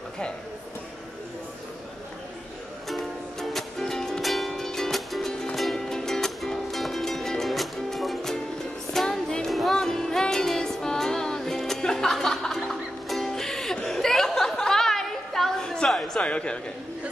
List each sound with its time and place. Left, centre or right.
2.9 s music: centre
9.5 s music: centre
16.2 s a sound: left